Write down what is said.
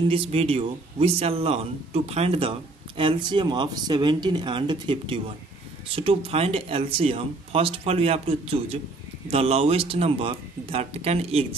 In this video, we shall learn to find the LCM of 17 and 51. So to find LCM, first of all we have to choose the lowest number that can